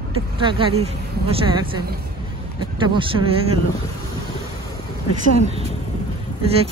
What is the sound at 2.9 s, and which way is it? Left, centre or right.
Speech, centre.